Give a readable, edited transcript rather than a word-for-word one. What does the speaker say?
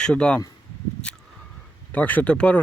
Що да. Так що тепер.